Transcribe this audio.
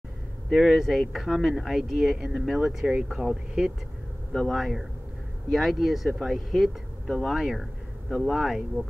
There is a common idea in the military called hit the liar. The idea is if I hit the liar, the lie will